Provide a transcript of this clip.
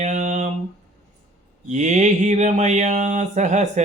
ఏ హి రమయా సహ.